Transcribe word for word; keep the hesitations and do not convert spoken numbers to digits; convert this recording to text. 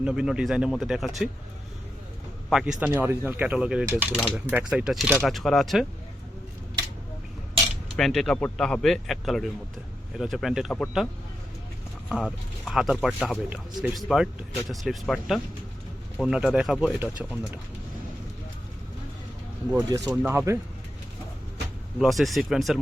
ভিন্ন ভিন্ন ডিজাইনের মধ্যে দেখাচ্ছি। পাকিস্তানি অরিজিনাল ক্যাটালগের এই ড্রেসগুলো হবে। ব্যাক সাইডটা ছিটা কাজ করা আছে। প্যান্টের কাপড়টা হবে এক কালারের মধ্যে। এটা হচ্ছে প্যান্টের কাপড়টা, আর হাতার পার্টটা হবে এটা স্লিভস পার্ট। এটা হচ্ছে স্লিভস পার্টটা। ওড়নাটা দেখাবো, এটা হচ্ছে ওড়নাটা, গর্জিয়াস ওড়না হবে, গ্লসি সিকোয়েন্সের।